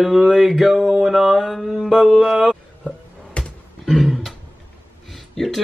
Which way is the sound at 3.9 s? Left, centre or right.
Centre.